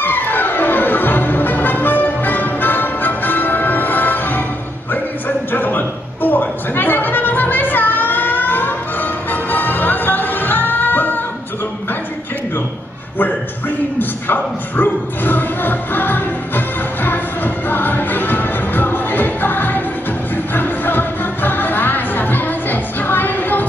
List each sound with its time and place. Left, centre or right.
0.0 s music: left
5.5 s a sound: left
13.9 s music: left